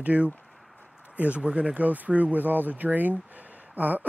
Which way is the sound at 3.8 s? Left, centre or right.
Right.